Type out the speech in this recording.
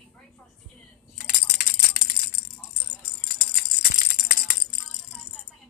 Great for us to get in shape, I want.